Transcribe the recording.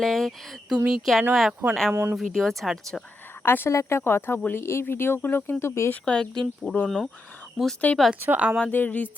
তুমি কেন এখন এমন ভিডিও ছাড়ছো? আসলে একটা কথা বলি, এই ভিডিওগুলো কিন্তু বেশ কয়েকদিন পুরনো, বুঝতেই পারছো আমাদের।